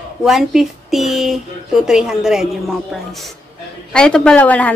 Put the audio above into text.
150 to 300 yung mga price. Ay, ito pala 100.